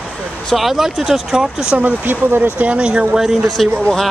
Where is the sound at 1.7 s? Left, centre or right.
Right.